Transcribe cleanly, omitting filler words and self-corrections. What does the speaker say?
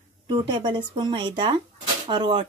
2 tablespoon मैदा और water.